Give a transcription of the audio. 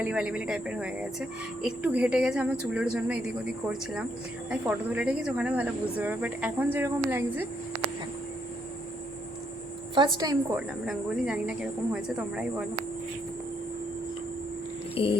বালি বালি বালি টাইপের হয়ে গেছে, একটু ঘেটে গেছে আমার চুলের জন্য, এদিক ওদিক করছিলাম। আমি ফটো তুলে রেখেছি, ওখানে ভালো বুঝতে পারবো, বাট এখন যেরকম লাগছে দেখো। ফার্স্ট টাইম করলাম রঙ্গোলি, জানি না কীরকম হয়েছে, তোমরাই বলো। এই।